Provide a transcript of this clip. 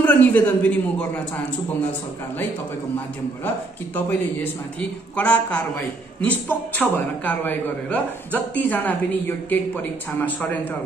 निवेदन पनि म गर्न चाहन्छु बङ्गाल सरकारलाई तपाईँको माध्यमबाट कि तपाईँले यसमाथि कडा कारवाही, निष्पक्ष भएर कारवाही गरेर जतिजना पनि यो टेट परीक्षामा षड्यन्त्र।